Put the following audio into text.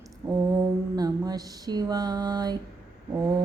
ओम नमः शिवाय. ओम.